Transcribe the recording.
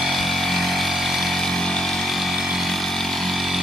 (no speech)